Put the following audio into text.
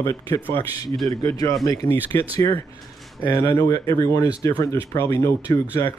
It. Kitfox, you did a good job making these kits here. And I know everyone is different. There's probably no two exactly